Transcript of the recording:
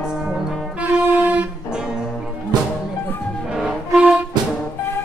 It's called Liverpool.